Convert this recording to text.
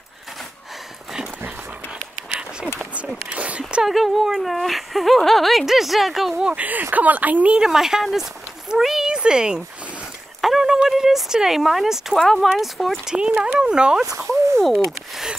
Tug of war now. Willing to tug of war. Come on, I need it. My hand is freezing. I don't know what it is today. Minus 12, minus 14. I don't know. It's cold.